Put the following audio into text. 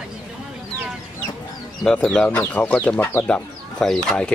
แล้วเสร็จแล้วเนี่ยเขาก็จะมาประดับใส่สาย